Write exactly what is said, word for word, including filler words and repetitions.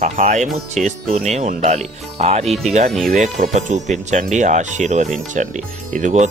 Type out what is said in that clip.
సహాయము చేస్తూనే ఉండాలి. ఆ రీతిగా నీవే కృప చూపించండి, ఆశీర్వదించండి. ఇదిగో.